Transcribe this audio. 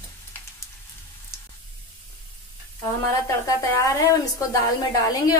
अब हमारा तड़का तैयार है, हम इसको दाल में डालेंगे।